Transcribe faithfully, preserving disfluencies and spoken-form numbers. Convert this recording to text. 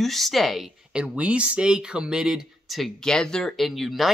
You stay and we stay committed together and united.